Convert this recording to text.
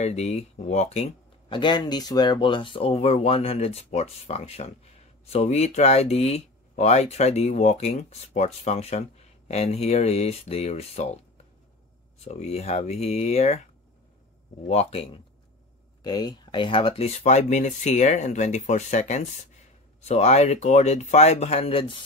The walking. Again, this wearable has over 100 sports function. So I tried the walking sports function, and here is the result. So we have here walking. Okay, I have at least 5 minutes here and 24 seconds. So I recorded 500.